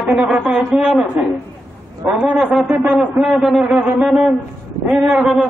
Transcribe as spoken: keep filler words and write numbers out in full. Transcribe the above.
Την Ευρωπαϊκή Ένωση. Ο μόνος αντίπαλος πλέον των εργαζομένων είναι οι εργοδοσίες.